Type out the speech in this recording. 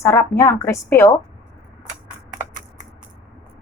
Sarap niya, ang crispy oh.